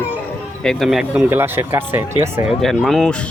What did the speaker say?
একদম একদম গ্লাসের কাছে, ঠিক আছে? ওই দেখেন মানুষ।